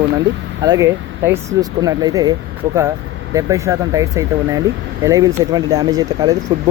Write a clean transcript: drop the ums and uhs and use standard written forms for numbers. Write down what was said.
ఉందండి. అలాగే టైర్స్ చూసుకున్నట్లయితే ఒక 70% టైర్స్ అయితే ఉన్నాయండి. ఎలై వీల్స్ ఎటువంటి డ్యామేజ్ అయితే కాలేదు. ఫుట్బాల్.